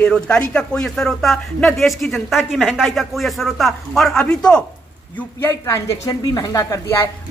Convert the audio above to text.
बेरोजगारी का कोई असर होता, न देश की जनता की महंगाई का कोई असर होता। और अभी तो यूपीआई ट्रांजैक्शन भी महंगा कर दिया है।